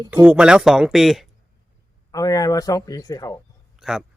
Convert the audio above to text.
ถูกมาแล้ว2 ปี เอาง่ายๆว่า2 ปีสิเขา ครับ